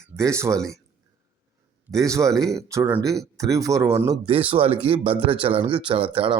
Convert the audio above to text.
దేశవాళీ చూడండి, 341 దేశవాళికి భద్రాచలానికి చాలా తేడా.